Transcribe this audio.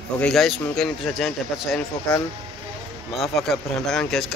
Oke guys, mungkin itu saja yang dapat saya infokan. Maaf agak berantakan guys.